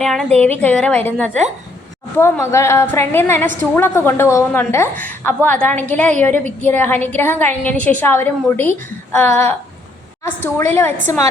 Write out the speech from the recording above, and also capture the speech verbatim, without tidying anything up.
ആണ് ദേവി കയറി വരുന്നത്. അപ്പോൾ മുകൾ ഫ്രണ്ടിൽ നിന്ന് തന്നെ സ്റ്റൂളൊക്കെ കൊണ്ടുപോകുന്നുണ്ട്. അപ്പോൾ അതാണെങ്കിൽ ഈ ഒരു വിഗ്രഹ അനുഗ്രഹം കഴിഞ്ഞതിന് ശേഷം ആ ഒരു മുടി ആ സ്റ്റൂളിൽ വെച്ച്.